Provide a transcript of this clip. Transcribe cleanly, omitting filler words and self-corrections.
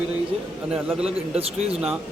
રહી છે અને અલગ અલગ ઇન્ડસ્ટ્રીઝના.